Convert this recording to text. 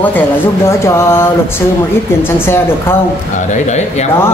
Có thể là giúp đỡ cho luật sư một ít tiền xăng xe được không? Ở đấy đấy em. Đó.